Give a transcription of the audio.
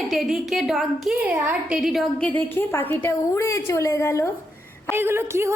টেডিকে ডগকে আর teddy ডগকে দেখে পাখিটা উড়ে চলে গেল। এগুলো কি?